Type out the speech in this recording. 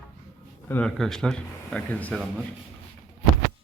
Evet arkadaşlar, herkese selamlar.